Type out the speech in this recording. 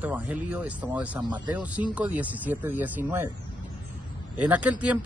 Evangelio es tomado de San Mateo 5, 17, 19. En aquel tiempo